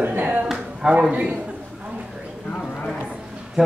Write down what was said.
Hello. How are you? I'm great. All right.